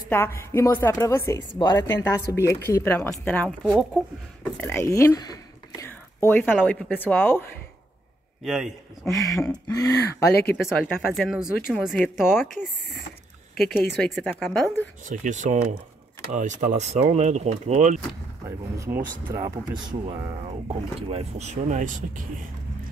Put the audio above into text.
Testar e mostrar pra vocês. Bora tentar subir aqui pra mostrar um pouco. Peraí. Oi, fala oi pro pessoal. E aí, pessoal? Olha aqui, pessoal, ele tá fazendo os últimos retoques. O que que é isso aí que você tá acabando? Isso aqui são a instalação, né, do controle. Aí vamos mostrar pro pessoal como que vai funcionar isso aqui.